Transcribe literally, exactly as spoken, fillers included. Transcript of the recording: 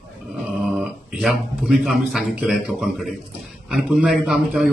अं, ह्या भूमिका आम्ही सांगितलेल्या आहेत लोकांकडे आणि पुन्हा एकदा आम्ही त्यांना.